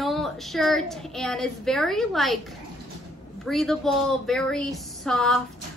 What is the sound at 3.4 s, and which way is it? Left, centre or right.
A woman's voice, centre.